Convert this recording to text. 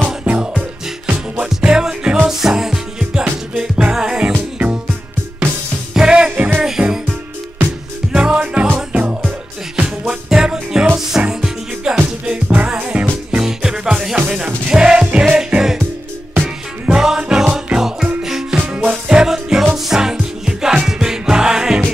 Lord, whatever your sign, you got to be mine. Hey, hey, hey, Lord, Lord, Lord, whatever your sign, you got to be mine. Everybody help me now. Hey, hey, hey, Lord, Lord, Lord, whatever your sign, you got to be mine.